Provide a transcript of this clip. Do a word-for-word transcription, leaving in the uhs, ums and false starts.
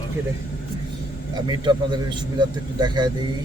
আমি একটু আপনাদের সুবিধার্থে একটু দেখায় দিই।